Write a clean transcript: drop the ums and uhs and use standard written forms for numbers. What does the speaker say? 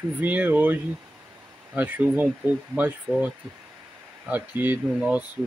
Chuvinha hoje, a chuva um pouco mais forte aqui no nosso